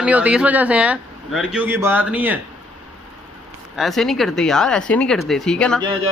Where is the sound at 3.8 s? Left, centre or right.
Centre.